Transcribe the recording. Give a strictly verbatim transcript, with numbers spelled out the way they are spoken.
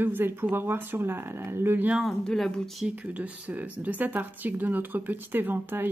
Vous allez pouvoir voir sur la, la, le lien de la boutique de, ce, de cet article de notre petit éventail.